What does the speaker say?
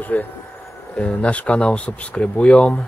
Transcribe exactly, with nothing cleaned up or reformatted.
Którzy nasz kanał subskrybują.